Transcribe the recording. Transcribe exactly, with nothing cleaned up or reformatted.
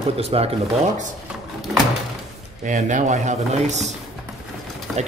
Put this back in the box, and now I have a nice